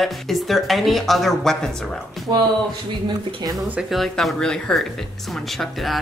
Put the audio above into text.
Is there any other weapons around? Well, should we move the candles? I feel like that would really hurt if someone chucked it at